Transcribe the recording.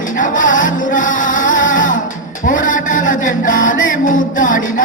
వాళ్ళురా, పోరాటాల జెండానే ముద్దాడిన.